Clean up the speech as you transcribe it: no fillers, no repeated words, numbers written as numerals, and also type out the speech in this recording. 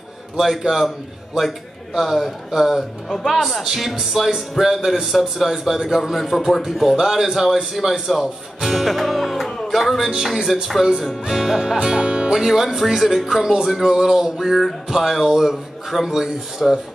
Like Obama. Cheap sliced bread that is subsidized by the government for poor people. That is how I see myself. Government cheese, it's frozen. When you unfreeze it, it crumbles into a little weird pile of crumbly stuff.